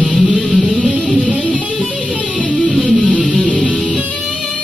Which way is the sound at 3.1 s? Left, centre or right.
Right.